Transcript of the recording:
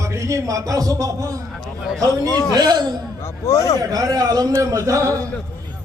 પાઘડીની માતા છો બાપા, હવની ઝેર, અઢારે આલમને મજા.